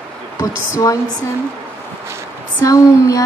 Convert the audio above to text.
Pod słońcem całą.